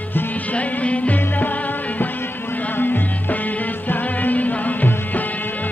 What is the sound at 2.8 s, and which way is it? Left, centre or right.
Music, left.